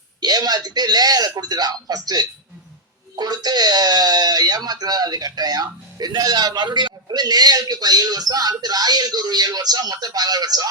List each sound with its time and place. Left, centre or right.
0.2 s speech: right